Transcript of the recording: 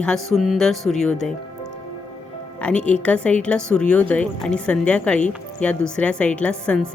हा सुंदर सूर्योदय आणि एका साईडला सूर्योदय आणि संध्याकाळी या दुसऱ्या साईडला सनसेट.